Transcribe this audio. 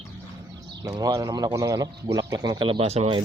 Nanguha na naman ako ng ano, bulaklak ng kalabasa mga idol.